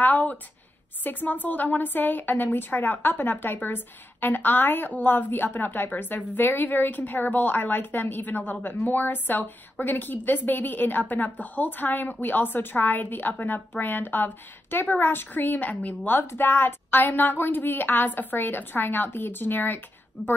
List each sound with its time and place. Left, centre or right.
0.0 s a woman's voice: left